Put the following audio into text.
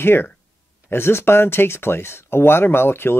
Here, as this bond takes place, a water molecule